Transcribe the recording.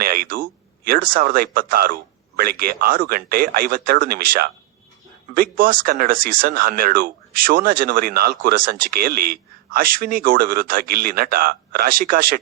5, 2026, ಬೆಳಗ್ಗೆ 6:52. Big boss Kannada season 12 ಶೋನ ಜನವರಿ 4ರ ಸಂಚಿಕೆಯಲ್ಲಿ ಅಶ್ವಿನಿ ಗೌಡ ವಿರುದ್ಧ ಗಿಲ್ಲಿ ನಟ, ರಾಶಿಕಾ ಶೆಟ್ಟಿ.